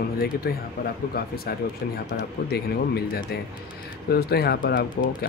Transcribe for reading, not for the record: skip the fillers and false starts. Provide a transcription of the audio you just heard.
हो जाएगी। तो यहाँ पर आपको काफ़ी सारे ऑप्शन यहाँ पर आपको देखने को मिल जाते हैं। तो दोस्तों यहाँ पर आपको क्या